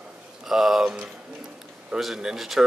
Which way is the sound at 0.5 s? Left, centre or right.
Centre.